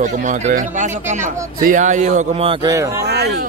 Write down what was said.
¿Cómo vas a creer? Sí hay, hijo, ¿cómo vas a creer?